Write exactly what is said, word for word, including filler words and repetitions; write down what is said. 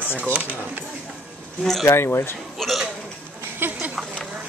Isn't that cool? You got any words? What up?